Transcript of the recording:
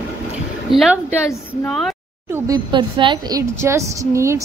Love does not to be perfect, it just needs.